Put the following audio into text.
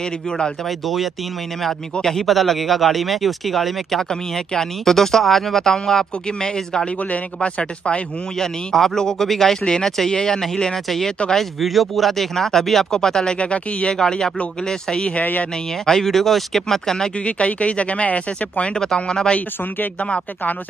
Review डालते हैं भाई, 2 या 3 महीने में आदमी को क्या ही पता लगेगा गाड़ी में कि उसकी गाड़ी में क्या कमी है क्या नहीं। तो दोस्तों आज मैं बताऊंगा आपको कि मैं इस गाड़ी को लेने के बाद सेटिस्फाई हूँ या नहीं, आप लोगों को भी गाइस लेना चाहिए या नहीं लेना चाहिए। तो गाइस वीडियो पूरा देखना, तभी आपको पता लगेगा कि ये गाड़ी आप लोगों के लिए सही है या नहीं है। भाई वीडियो को स्किप मत करना, क्योंकि कई कई जगह मैं ऐसे ऐसे पॉइंट बताऊंगा ना भाई, सुन के एकदम आपके कानों से।